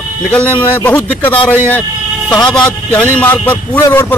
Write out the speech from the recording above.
निकलने में बहुत दिक्कत आ रही है। शाहाबाद पिहानी मार्ग पर पूरे रोड पर।